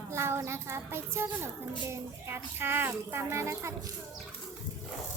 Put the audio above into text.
เรานะคะไปเที่ยวถนนคนเดินกันค่ะตามมานะคะทุกคน